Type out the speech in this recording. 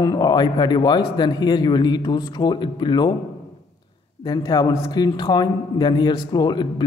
Or iPad device, then here you will need to scroll it below, then tap on screen time, then here scroll it.